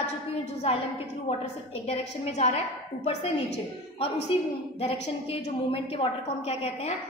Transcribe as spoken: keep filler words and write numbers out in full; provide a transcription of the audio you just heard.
चुकी हूँ जो जाइलम के थ्रू वाटर सिर्फ एक डायरेक्शन में जा रहा है, ऊपर से नीचे, और उसी डायरेक्शन के जो मूवमेंट के वाटर को हम क्या कहते हैं?